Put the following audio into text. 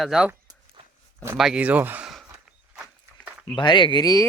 જાવ. બાકી જો ભારે ગીરી.